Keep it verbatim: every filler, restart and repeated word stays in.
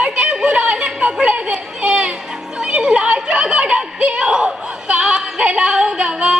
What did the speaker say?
फटे पुराने कपड़े देते हैं तो इन लाशों को ढकती हूँ। कहाँ से लाऊं दवा?